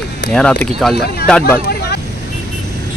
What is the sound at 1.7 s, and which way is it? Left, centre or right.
Vehicle, left.